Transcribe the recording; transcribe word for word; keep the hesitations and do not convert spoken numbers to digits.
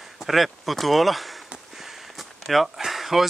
Reppu tuolla. Ja olisi